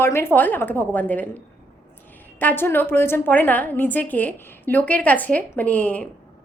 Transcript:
কর্মের ফল আমাকে ভগবান দেবেন। তার জন্য প্রয়োজন পড়ে না নিজেকে লোকের কাছে মানে।